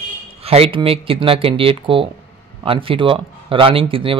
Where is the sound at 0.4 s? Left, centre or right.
Right.